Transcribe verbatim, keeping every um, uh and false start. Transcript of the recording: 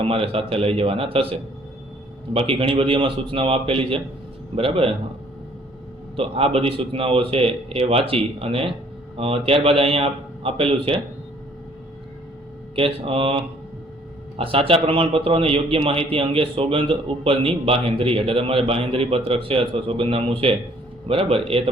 તમારે સાથે લઈ જવાના થશે. બાકી ઘણી બધી એમાં સૂચનાઓ આપેલી છે, બરાબર? તો આ બધી સૂચનાઓ છે એ વાંચી અને ત્યારબાદ અહીંયા આપેલું છે કે આ સાચા પ્રમાણપત્રો અને યોગ્ય માહિતી અંગે સોગંદ ઉપરની બાહેંધરી, એટલે તમારે બાહેંધરી પત્રક છે અથવા સોગંદનામું છે, બરાબર, એ.